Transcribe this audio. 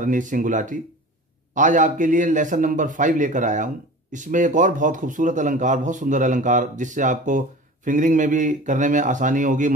हरनीत सिंह गुलाटी आज आपके लिए लेसन नंबर 5 लेकर आया हूं। इसमें एक और बहुत खूबसूरत अलंकार, बहुत सुंदर अलंकार, जिससे आपको फिंगरिंग में भी करने में आसानी होगी।